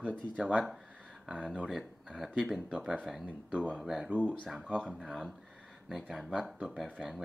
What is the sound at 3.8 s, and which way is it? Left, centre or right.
Speech, centre.